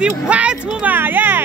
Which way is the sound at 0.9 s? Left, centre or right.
Right.